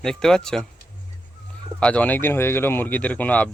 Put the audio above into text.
দেখতে পাচ্ছ? আজ অনেক দিন হয়ে গেল মুরগিদের কোনো।